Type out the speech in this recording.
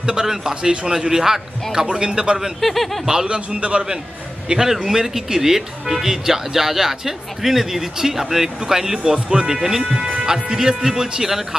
পারবেন, পাশেই সোনাঝুরি হাট, কাপড় কিনতে পারবেন, বাউল গান শুনতে পারবেন। এখানে রুমের কি কি রেট, কি কি যা যা যা আছে স্ক্রিনে দিয়ে দিচ্ছি, আপনারা একটু কাইন্ডলি পজ করে দেখে নিন। আর সিরিয়াসলি বলছি, এখানে।